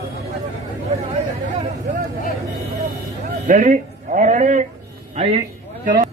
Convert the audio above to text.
Ready? Ready. आइए चलो।